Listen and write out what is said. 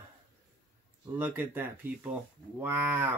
Look at that, people. Wow.